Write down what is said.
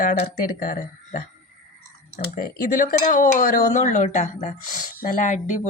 അടർത്തിയെടുക്കാറ്. ഇതാ നമുക്ക് ഇതിലൊക്കെ ഇതാ ഓരോന്നുള്ളൂ കേട്ടോ. ഇതാ നല്ല അടിപൊളി.